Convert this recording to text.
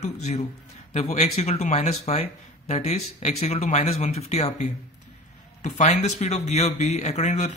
To 0. Therefore x equal to minus 5, that is x equal to minus 150 rpm. To find the speed of gear B according to the